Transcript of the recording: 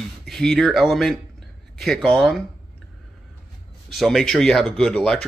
Heater element kick on. So make sure you have a good electric.